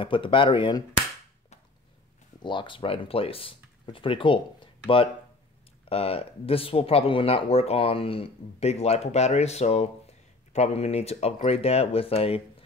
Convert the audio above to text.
I put the battery in, locks right in place, which is pretty cool. But this will probably not work on big LiPo batteries, so you probably need to upgrade that with a